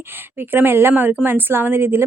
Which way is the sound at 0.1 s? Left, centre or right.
Right.